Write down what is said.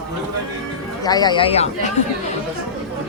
야야야야.